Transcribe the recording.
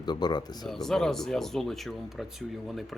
Добиратися до Зараз я з Золочевом працюю, вони.